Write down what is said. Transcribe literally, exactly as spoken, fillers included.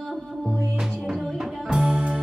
Vui trên nỗi đau.